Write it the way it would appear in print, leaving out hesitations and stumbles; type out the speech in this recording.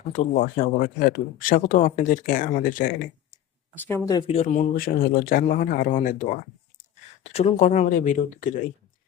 রহমতুল্লাহি ওয়া বারাকাতুহু। স্বাগত আপনাদেরকে আমাদের চ্যানেলে। আজকে আমাদের ভিডিওর মূল বিষয় হলো যানবাহন আরোহণের দোয়া। তো চলুন কথা আমাদের ভিডিওর দিকে যাই।